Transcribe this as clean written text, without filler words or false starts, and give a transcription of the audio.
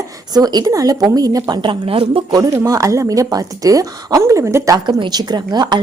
So இதனால பொம்மை என்ன பண்றாங்கன்னா ரொம்ப கொடூரமா அல்அமீனை பார்த்துட்டு அவங்கள வந்து தாக்க முயற்சிக்கிறாங்க.